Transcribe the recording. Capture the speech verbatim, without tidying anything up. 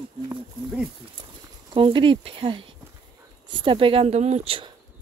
Con gripe. Con gripe, ay. Se está pegando mucho.